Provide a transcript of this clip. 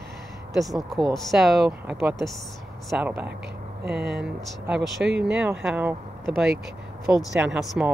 It doesn't look cool. So I bought this saddlebag, and I will show you now how the bike folds down, how small